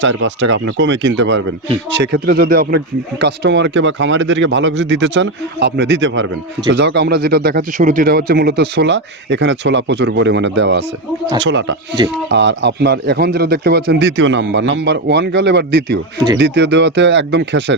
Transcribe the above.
4-5 টাকা আপনি কমে কিনতে পারবেন। সেক্ষেত্রে যদি আপনি কাস্টমারকে বা খামারিদেরকে ভালো কিছু দিতে চান, আপনি দিতে পারবেন। তো যাই হোক, আমরা যেটা দেখাচ্ছি শুরুতে, এটা হচ্ছে মূলত ছোলা। এখানে ছোলা প্রচুর পরিমাণে দেওয়া আছে, ছোলাটা। আর আপনার এখন যেটা দেখতে পাচ্ছেন দ্বিতীয় নাম্বার, নাম্বার 1 গেল, এবার দ্বিতীয়। দ্বিতীয় দেওয়াতে একদম খেসারি।